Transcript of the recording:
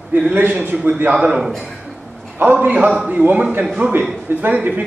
The relationship with the other woman. How the woman can prove it, it's very difficult.